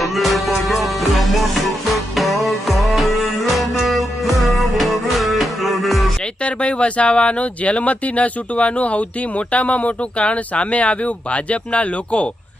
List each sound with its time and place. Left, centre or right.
0.0 s music: centre
6.4 s speech: left